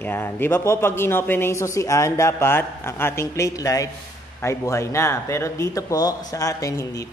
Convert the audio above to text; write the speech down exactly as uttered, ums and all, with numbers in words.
Yan. Di ba po pag inopen na yung susian, dapat ang ating plate light ay buhay na. Pero dito po sa atin, hindi.